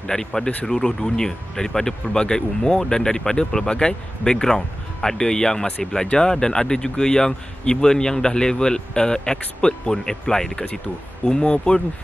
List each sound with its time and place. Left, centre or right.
0.0 s speech: centre